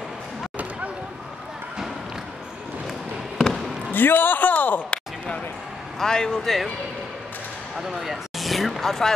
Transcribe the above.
Yo! I will do. I don't know yet. I'll try.